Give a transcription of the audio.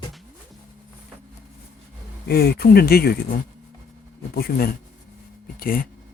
예, 충전되죠, 지금. 예, 보시면 밑에.